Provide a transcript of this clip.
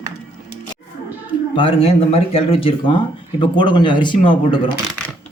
பாருங்கள், இந்த மாதிரி கிளறி வச்சுருக்கோம். இப்போ கூட கொஞ்சம் அரிசி மாவு போட்டுக்கிறோம்.